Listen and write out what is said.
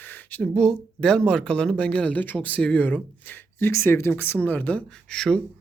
Şimdi bu Dell markalarını ben genelde çok seviyorum. İlk sevdiğim kısımlarda şu.